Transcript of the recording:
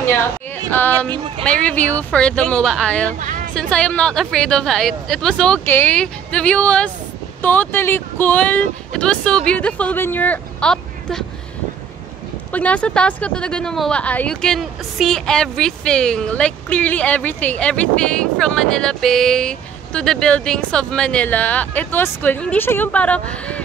Yeah. My review for the MOA Isle. Since I am not afraid of heights, it was okay. The view was totally cool. It was so beautiful when you're up. Pag nasa taas ka talaga ng MOA Isle, you can see everything. Like, clearly everything. Everything from Manila Bay to the buildings of Manila. It was cool. Hindi siya yung parang